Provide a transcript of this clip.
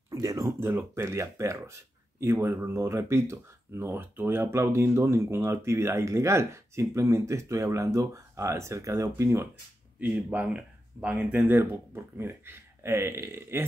De los peleaperros. Y bueno, no repito, no estoy aplaudiendo ninguna actividad ilegal, simplemente estoy hablando acerca de opiniones y van a entender, porque mire,